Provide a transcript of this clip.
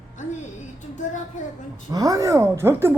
아니, 좀 덜 아파요, 그렇지. 아니요, 절대.